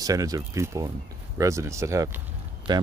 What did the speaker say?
Percentage of people and residents that have family.